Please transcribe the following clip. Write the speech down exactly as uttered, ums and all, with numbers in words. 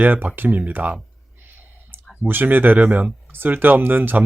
박힘입니다. 무심이 되려면 쓸데없는 잡.